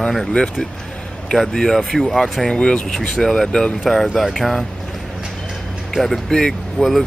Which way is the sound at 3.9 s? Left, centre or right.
Centre.